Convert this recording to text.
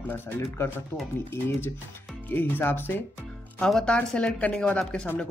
अपना सेलेक्ट कर सकते हो अपनी एज के हिसाब से। अवतार सेलेक्ट करने के बाद आपके सामने।